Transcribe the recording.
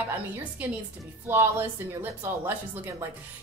I mean, your skin needs to be flawless and your lips all luscious looking like.